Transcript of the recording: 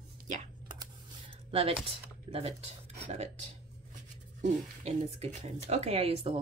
Yeah. Love it. Love it. Love it. Ooh, and this Good Times. Okay, I used the whole